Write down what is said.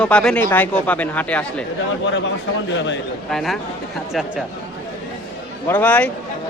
পাবেন, এই ভাইকেও পাবেন হাটে আসলে, তাই না? আচ্ছা আচ্ছা, বড় ভাই।